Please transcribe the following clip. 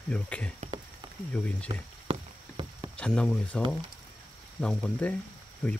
이렇게 여기 이제 잣나무에서 나온 건데 여기.